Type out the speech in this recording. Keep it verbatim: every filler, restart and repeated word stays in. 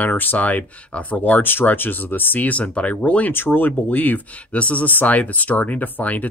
On our side uh, for large stretches of the season, but I really and truly believe this is a side that's starting to find a